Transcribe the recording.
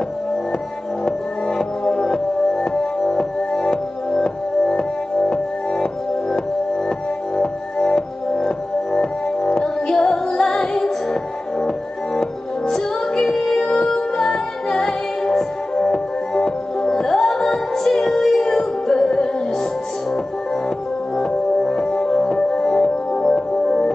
I'm your light, Tokyo by night. Love until you burst.